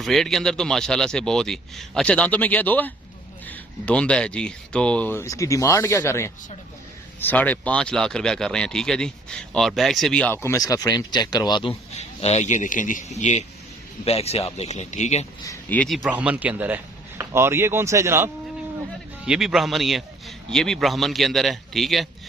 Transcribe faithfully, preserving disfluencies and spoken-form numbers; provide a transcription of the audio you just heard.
Wait के अंदर तो माशाल्लाह से बहुत ही अच्छा। दांतों में क्या दो है? दोंदा है जी। तो इसकी डिमांड क्या कर रहे हैं? साढ़े पाँच लाख रुपया कर रहे हैं, ठीक है जी। और बैक से भी आपको मैं इसका फ्रेम चेक करवा दूं। ये देखें जी, ये बैक से आप देख लें, ठीक है। ये जी ब्राह्मण के अंदर है। और ये कौन सा है जनाब? ये भी ब्राह्मण ही है, ये भी ब्राह्मण के अंदर है, ठीक है।